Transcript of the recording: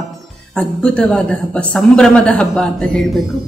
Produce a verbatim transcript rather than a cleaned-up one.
ಅದ್ಭುತವಾದ ಹಬ್ಬ, ಸಂಭ್ರಮದ ಹಬ್ಬ ಅಂತ ಹೇಳಬೇಕು.